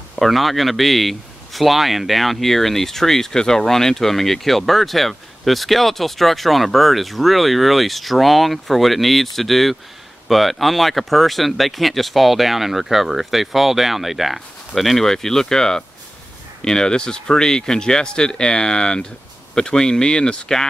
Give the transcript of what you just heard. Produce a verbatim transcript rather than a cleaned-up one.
are not gonna be flying down here in these trees 'cause they'll run into them and get killed. Birds have, the skeletal structure on a bird is really, really strong for what it needs to do, but unlike a person, they can't just fall down and recover. If they fall down, they die. But anyway, if you look up, you know, this is pretty congested, and between me and the sky,